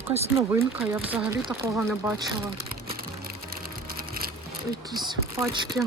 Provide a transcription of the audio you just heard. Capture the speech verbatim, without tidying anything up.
Якась новинка, я взагалі такого не бачила. Якісь пачки.